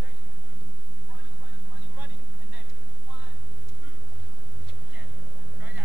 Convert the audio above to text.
Running, running, running, running, and then 1, 2, jab. Straight out.